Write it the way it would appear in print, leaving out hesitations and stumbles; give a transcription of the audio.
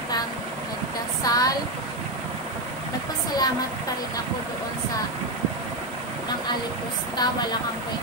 Nagdasal. Nagpasalamat pa rin ako doon sa ng alipusta, wala kang kwenta.